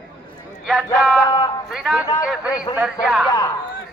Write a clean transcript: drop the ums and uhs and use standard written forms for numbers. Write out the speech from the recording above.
यांचा श्रीनाथ केसरी सर्जा.